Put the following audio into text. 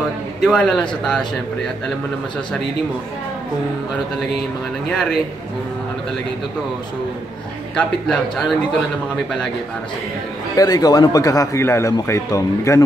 Tiwala lang sa taas syempre at alam mo naman sa sarili mo kung ano talaga yung mga nangyari, kung ano talaga yung totoo. So, kapit lang. Tsaka nandito lang naman kami palagi para sa inyo. Pero ikaw, anong pagkakakilala mo kay Tom? Gano'ng